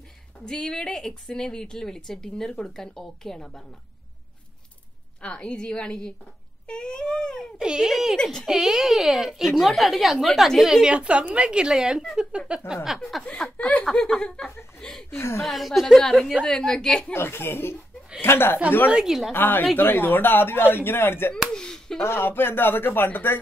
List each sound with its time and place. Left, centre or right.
0.5 s a woman's voice: centre
5.2 s a woman's voice: centre
7.5 s speech: centre
8.2 s a woman's voice: centre
8.5 s speech: centre
13.0 s a woman's voice: centre
15.0 s speech: left
15.4 s a woman's voice: centre
17.1 s speech: left
18.9 s speech: centre
19.3 s speech: left
21.5 s speech: centre
22.0 s speech: left